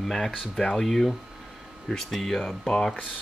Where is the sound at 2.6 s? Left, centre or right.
Centre.